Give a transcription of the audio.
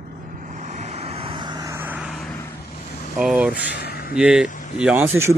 और ये यहाँ से शुरू।